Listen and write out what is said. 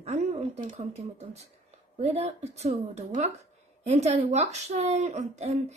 An und dann kommt ihr mit uns wieder zu The Rock. Hinter The Rock stellen und dann.